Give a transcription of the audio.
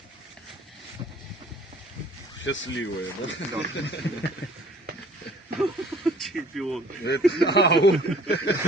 Счастливые, да? Чемпион. Это, ау.